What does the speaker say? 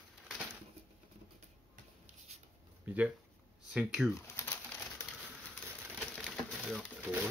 見て、 Thank you。いや、こ